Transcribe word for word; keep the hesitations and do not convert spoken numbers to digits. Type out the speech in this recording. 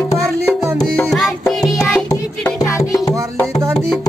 परली तांदी। हर चिड़ी आई खिचड़ी खांदी। परली तांदी।